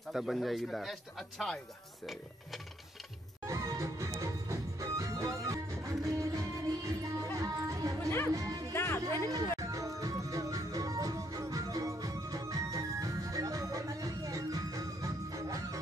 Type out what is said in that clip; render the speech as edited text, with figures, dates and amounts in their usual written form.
तब बन जाएगी दाल, टेस्ट अच्छा आएगा। सही बात।